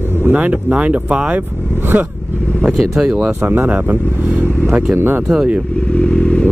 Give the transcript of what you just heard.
9 to 5. I can't tell you the last time that happened. I cannot tell you.